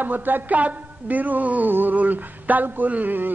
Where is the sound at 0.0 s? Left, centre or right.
Right.